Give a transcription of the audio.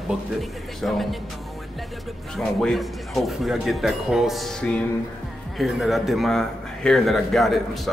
Booked it. So I'm just gonna wait. Hopefully I get that call, hearing that I got it. I'm sorry.